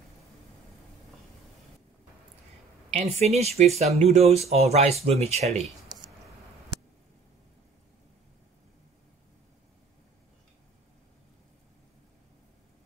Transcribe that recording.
And finish with some noodles or rice vermicelli.